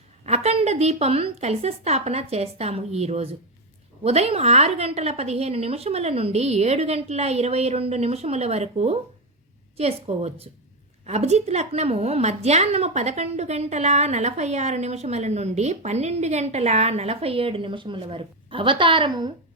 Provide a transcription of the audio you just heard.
అఖండ దీపం కలశ స్థాపన చేస్తాము ఈరోజు. ఉదయం 6:15 నుండి 7:22 వరకు చేసుకోవచ్చు. అభిజిత్ లగ్నము మధ్యాహ్నము 11:46 నుండి 12:47 వరకు. అవతారము.